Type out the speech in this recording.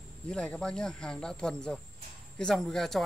Như này các bác nhá, hàng đã thuần rồi. Cái dòng đùi gà tròn.